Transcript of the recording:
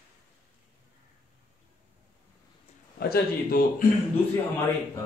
अच्छा जी, तो दूसरी हमारी।